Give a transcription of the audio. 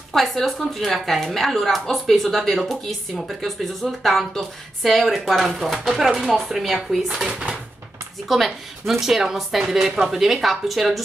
Questo è lo scontrino di H&M. Allora, ho speso davvero pochissimo perché ho speso soltanto 6,48 euro, però vi mostro i miei acquisti. Siccome non c'era uno stand vero e proprio di make up, c'era giusto